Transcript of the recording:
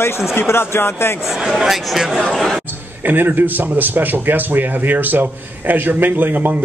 Congratulations. Keep it up, John. Thanks. Thanks, Jim. And introduce some of the special guests we have here. So as you're mingling among